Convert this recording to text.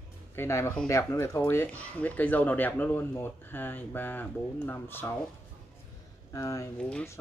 Cây này mà không đẹp nữa thì thôi ấy, không biết cây dâu nào đẹp nữa luôn. 1 2 3 4 5 6 2 4.